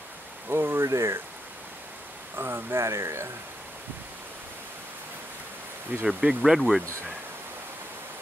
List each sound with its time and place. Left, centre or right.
0.5 s speech: right
2.3 s speech: right
6.0 s speech: centre